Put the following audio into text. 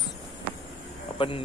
अपन।